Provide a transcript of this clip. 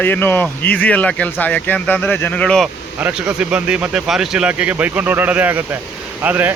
ಏನು ಈಸಿ ಅಲ್ಲ ಕೆಲಸ. ಯಾಕೆ ಅಂತಂದರೆ ಜನಗಳು ಆರಕ್ಷಕ ಸಿಬ್ಬಂದಿ ಮತ್ತು ಫಾರೆಸ್ಟ್ ಇಲಾಖೆಗೆ ಬೈಕೊಂಡು ಓಡಾಡೋದೇ ಆಗುತ್ತೆ. ಆದರೆ.